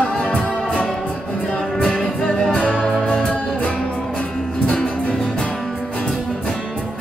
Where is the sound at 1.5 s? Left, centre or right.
Centre.